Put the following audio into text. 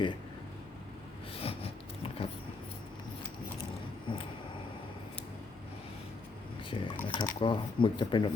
นะครับ โอเคนะครับก็หมึกจะเป็นแบบ